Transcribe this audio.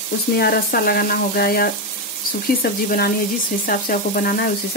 उसमें या रस्सा लगाना होगा या सूखी सब्जी बनानी है, जिस हिसाब से आपको बनाना है उस हिसाब।